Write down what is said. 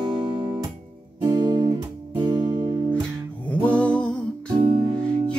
Won't